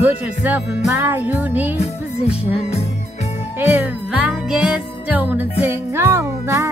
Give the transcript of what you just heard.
Put yourself in my unique position. If I get stoned and sing all night.